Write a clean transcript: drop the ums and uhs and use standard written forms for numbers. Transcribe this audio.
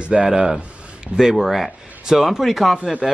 That they were at. So I'm pretty confident that